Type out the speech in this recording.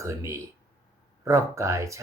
เคยมี รอบกาย